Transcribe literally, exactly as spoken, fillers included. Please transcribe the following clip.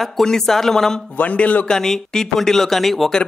కొన్నిసార్లు మనం వన్డేల్లో కానీ టీ ట్వంటీలో కానీ ఒకరి.